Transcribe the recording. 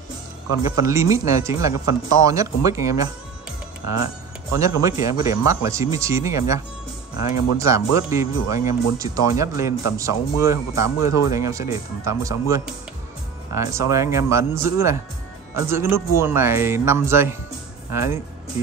Còn cái phần limit này chính là cái phần to nhất của mic anh em nhé. Đấy, to nhất của mic thì em cứ để max là 99 anh em nhé. Đấy, anh em muốn giảm bớt đi, ví dụ anh em muốn chỉ to nhất lên tầm 60 hoặc 80 thôi thì anh em sẽ để tầm 80 60. Đấy, sau đây anh em ấn giữ này, ấn giữ cái nút vuông này 5 giây. Đấy, thì.